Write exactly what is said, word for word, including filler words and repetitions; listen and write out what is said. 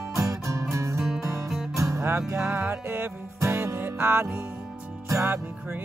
I've got everything that I need to drive me crazy.